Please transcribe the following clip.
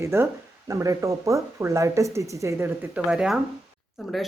ഇത് നമ്മുടെ ടോപ്പ് ഫുള്ളായിട്ട് സ്റ്റിച്ച് ചെയ്തെടുത്തിട്ട് വരാം. നമ്മുടെ